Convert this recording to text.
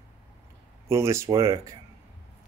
Will this work?